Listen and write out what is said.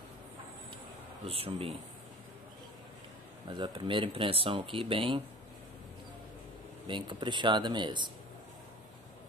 Os chumbinhos. Mas a primeira impressão aqui bem, bem caprichada mesmo.